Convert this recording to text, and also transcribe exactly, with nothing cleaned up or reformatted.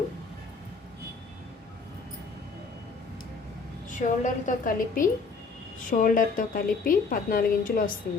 షోల్డర్తో కలిపి షోల్డర్తో కలిపి పద్నాలుగు ఇంచులు వస్తుంది.